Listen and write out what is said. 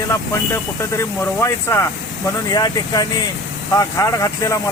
Fund कुठेतरी मुरवायचा म्हणून या ठिकाणी हा घाट घातलेला.